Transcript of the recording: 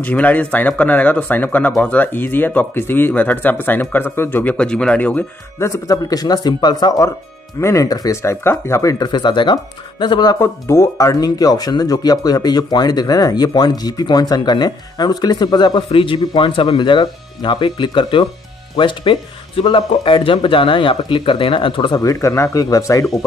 Gmail ID से sign up करना रहेगा, तो साइन अप करना बहुत ज़्यादा ईजी है, तो आप किसी भी मेथड से यहाँ पे साइन अप कर सकते हो, जो भी आपका जीमेल आईडी होगी। Then simple application का सिंपल सा और main interface type का यहाँ पे इंटरफेस आ जाएगा। Then suppose आपको दो अर्निंग के ऑप्शन है, जो कि आपको यहाँ पे जो पॉइंट दिख रहे हैं ना, ये point GP points earn करने हैं। एंड उसके लिए सिंपल से आपको free GP points यहाँ पे मिल जाएगा। यहाँ पे क्लिक करते हो क्वेस्ट पे, सिंपल आपको एड जंप पे जाना है, यहाँ पे क्लिक कर देना एंड थोड़ा सा वेट करना है, एक वेबसाइट ओपन।